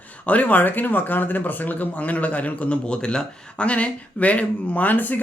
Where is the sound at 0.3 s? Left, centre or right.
Left.